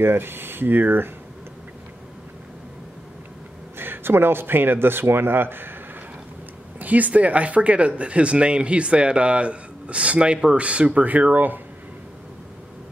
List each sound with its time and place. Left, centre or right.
0.0 s speech: right
3.7 s a man's voice: right
6.8 s speech: right